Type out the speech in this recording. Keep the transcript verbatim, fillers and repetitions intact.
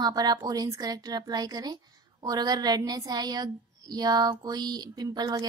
वहाँ पर आप orange corrector apply करें। और अगर रेडनेस है या या कोई पिंपल वगैरह।